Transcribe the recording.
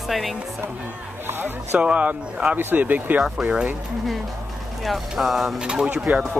Exciting. So obviously a big PR for you, right? Mm-hmm. Yeah. What was your PR before?